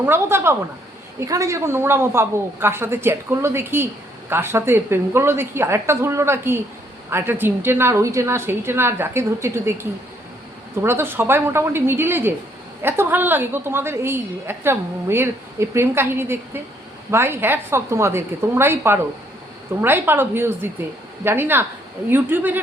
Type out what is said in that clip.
নোংরামো তো আর পাবো না। এখানে যেরকম নোংরামো পাবো, কার সাথে চ্যাট করলো দেখি, কার সাথে প্রেম করলো দেখি, আরেকটা ধরলো নাকি, আরেকটা টিমটে না, ওইটে না, সেইটে না, যাকে ধরছে একটু দেখি। তোমরা তো সবাই মোটামুটি মিডিল এজের, এত ভালো লাগে গো তোমাদের এই একটা মেয়ের এই প্রেম কাহিনী দেখতে। ভাই হ্যাঁ, সব তোমাদেরকে, তোমরাই পারো, তোমরাই পারো ভিউজ দিতে। জানি না ইউটিউবের।